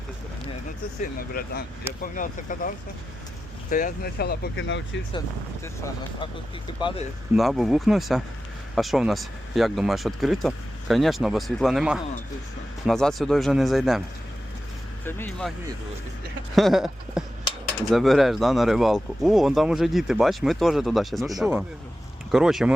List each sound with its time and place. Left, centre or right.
1.3 s speech: left
5.6 s speech: centre
7.3 s speech: centre
15.0 s speech: centre
16.6 s a sound: centre
17.9 s speech: centre